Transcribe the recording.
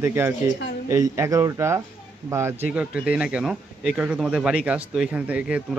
থেকে আর কি এই 11টা বা যে কয়েকটা দেই না কেন, এই কয়েকটা তোমাদের বাড়ি কাজ। তো এখান থেকে তোমরা।